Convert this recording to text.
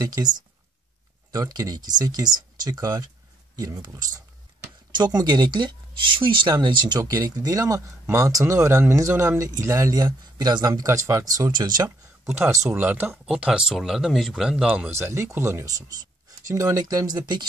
8. 4 kere 2 8 çıkar 20 bulursun. Çok mu gerekli? Şu işlemler için çok gerekli değil ama mantığını öğrenmeniz önemli. İlerleyen birazdan birkaç farklı soru çözeceğim. Bu tarz sorularda, o tarz sorularda mecburen dağılma özelliği kullanıyorsunuz. Şimdi örneklerimizde pek